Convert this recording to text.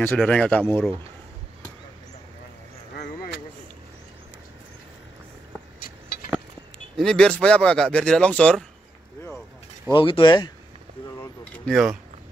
Saudaranya Kakak Moro. Ini biar supaya apa, Kakak? Biar tidak longsor? Iya. Oh gitu ya? Tidak longsor. Iya.